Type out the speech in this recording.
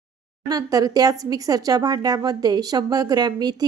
नंतर त्याच मिक्सरच्या भांड्यामध्ये 100 ग्रॅम मेथी.